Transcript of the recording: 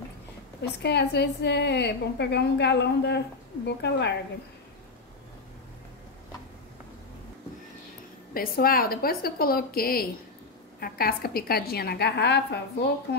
Por isso que às vezes é bom pegar um galão da boca larga. Pessoal, depois que eu coloquei a casca picadinha na garrafa, vou com